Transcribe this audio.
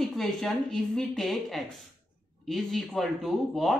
Equation, if we take x is equal to what?